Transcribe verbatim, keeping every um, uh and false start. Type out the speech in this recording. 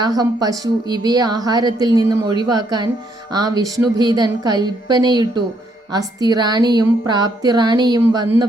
പശു ഇവയെ ആഹാരത്തിൽ നിന്നും ഒഴിവാക്കാൻ ആ വിഷ്ണുഭീതൻ കൽപ്പനയിട്ടു. അസ്ഥിറാണിയും പ്രാപ്തിറാണിയും വന്ന്.